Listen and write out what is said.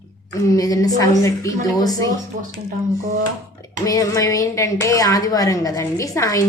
ఏదైనా సంగటి, దోశ పోసుకుంటాం అనుకో. మేము ఏంటంటే ఆదివారం కదండి, సాయంత్రం.